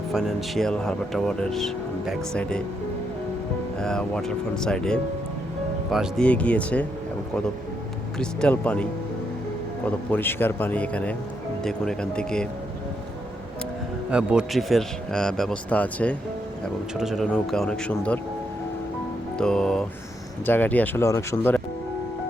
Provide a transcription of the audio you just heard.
Financial Harbour টাওয়ারের back সাইডে, waterfront সাইডে পাশ দিয়ে গিয়েছে এবং কত ক্রিস্টাল পানি, কত পরিষ্কার পানি এখানে দেখুন। এখান থেকে বোট ট্রিপের ব্যবস্থা আছে এবং ছোট ছোট নৌকা অনেক সুন্দর। তো জায়গাটি আসলে অনেক সুন্দর।